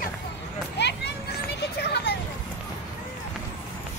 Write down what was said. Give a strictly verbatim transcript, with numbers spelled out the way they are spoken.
কিছু হবে না।